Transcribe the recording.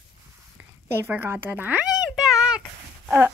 They forgot that I'm back.